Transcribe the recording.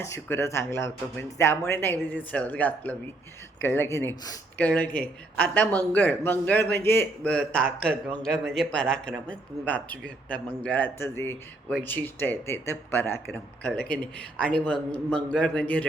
शुक्र चांगला होतो, म्हणजे त्यामुळे नाही, म्हणजे सहज घातलं मी, कळलं की नाही? कळलं की? आता मंगळ, मंगळ म्हणजे ताकद, मंगळ म्हणजे पराक्रम. तुम्ही वाचू शकता मंगळाचं जे वैशिष्ट्य आहे ते तर पराक्रम, कळलं की नाही? आणि मंगळ म्हणजे.